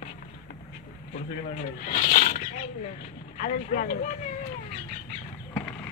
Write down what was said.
Por eso que.